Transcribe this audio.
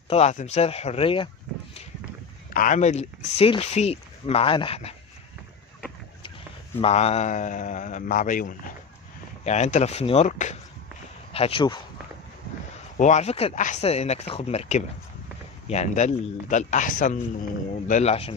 طلع تمثال الحرية عامل سيلفي معانا إحنا، مع بيومي. يعني انت لو في نيويورك هتشوفه. وهو على فكرة الأحسن إنك تاخد مركبة، يعني ده الأحسن، وده اللي عشان.